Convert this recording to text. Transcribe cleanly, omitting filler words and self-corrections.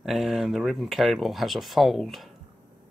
And the ribbon cable has a fold.